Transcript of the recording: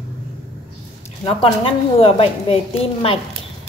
Nó còn ngăn ngừa bệnh về tim mạch.